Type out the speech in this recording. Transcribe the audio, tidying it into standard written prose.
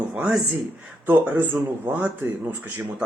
Рівновазі, то резонувати, ну, скажімо так,